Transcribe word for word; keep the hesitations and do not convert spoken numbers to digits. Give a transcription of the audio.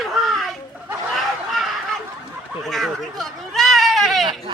ভাই। গরু রে।